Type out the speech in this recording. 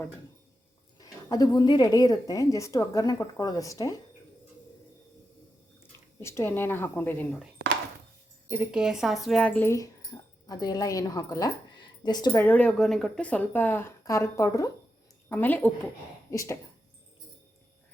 ಅದು ಬೂಂದಿ ರೆಡಿ ಇರುತ್ತೆ, ಜಸ್ಟ್ ಒಗ್ಗರಣೆ ಕೊಟ್ಕೊಳ್ಳೋದಷ್ಟೇ. ಇಷ್ಟು ಎಣ್ಣೆನ ಹಾಕ್ಕೊಂಡಿದ್ದೀನಿ ನೋಡಿ. ಇದಕ್ಕೆ ಸಾಸಿವೆ ಆಗಲಿ ಅದು ಎಲ್ಲ ಏನೂ ಹಾಕೋಲ್ಲ. ಜಸ್ಟ್ ಬೆಳ್ಳುಳ್ಳಿ ಒಗ್ಗರಣೆ ಕೊಟ್ಟು ಸ್ವಲ್ಪ ಖಾರದ ಪೌಡ್ರು, ಆಮೇಲೆ ಉಪ್ಪು, ಇಷ್ಟೇ.